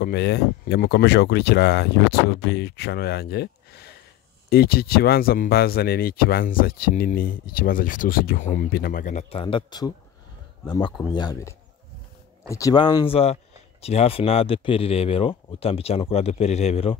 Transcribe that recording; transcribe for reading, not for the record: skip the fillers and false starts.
Komeye mwe mukomeje gukurikira YouTube channel yanjye. Iki kibanza mbazaniye ni ikibanza kinini, ikibanza gifite ubuso 1620. Ikibanza kiri hafi na ADEPR Rebero, utambikiye hano kuri ADEPR Rebero.